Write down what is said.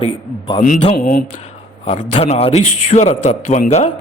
బంధం అర్ధనారీశ్వర తత్వంగా.